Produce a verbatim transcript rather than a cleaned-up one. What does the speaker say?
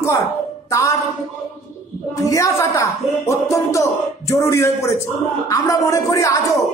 তার ফিরে আসাটা অত্যন্ত জরুরি হয়ে পড়েছে। আমরা মনে করি আজও।